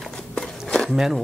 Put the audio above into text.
Menu.